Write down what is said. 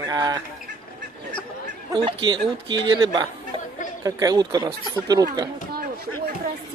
Утки, утки или рыба? Какая утка у нас? Супер утка. Ой, прости.